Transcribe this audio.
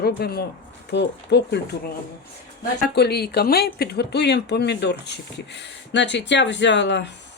Робимо по культурному. Значить, колійка, ми підготуємо помідорчики. Значить, я взяла.